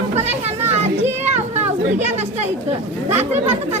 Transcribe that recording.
ಬರೀ ನನ್ನ ಅಜ್ಜಿ ಅವ್ರ ಹುಡುಗಿಯರಷ್ಟ ಇದ್ರು. ರಾತ್ರಿ ಬಂದು.